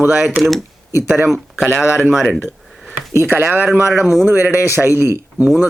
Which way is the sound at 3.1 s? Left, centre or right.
Right.